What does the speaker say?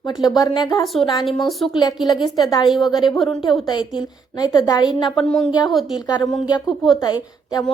म्हटलं बरण्या घासून आणि मग सुकल्या की लगेच त्या डाळी वगैरे भरून ठेवता येतील, नाही तर डाळींना पण मुंग्या होतील, कारण मुंग्या खूप होत आहे. त्यामुळे.